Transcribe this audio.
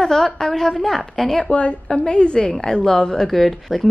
I thought I would have a nap, and it was amazing. I love a good